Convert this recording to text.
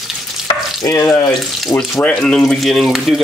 And I was ranting in the beginning. We do